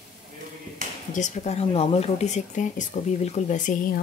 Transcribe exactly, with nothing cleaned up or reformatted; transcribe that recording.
जिस प्रकार हम नॉर्मल रोटी सेकते हैं इसको भी बिल्कुल वैसे ही हम।